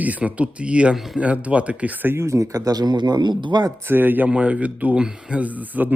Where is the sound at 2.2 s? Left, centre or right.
Right.